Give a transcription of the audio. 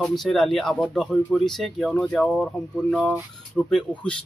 শমছেৰ আলী আবদ্ধ হৈ পৰিছে, কিয়নো তেওঁৰ সম্পূৰ্ণৰূপে অসুস্থ।